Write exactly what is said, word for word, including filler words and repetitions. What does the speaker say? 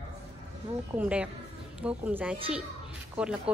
Vô cùng đẹp, vô cùng giá trị. Cột là cột.